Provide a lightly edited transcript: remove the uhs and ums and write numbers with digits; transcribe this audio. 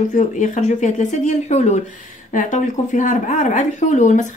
يخرجوا فيها ثلاثة ديال الحلول، عطاو لكم فيها أربعة الحلول. ما.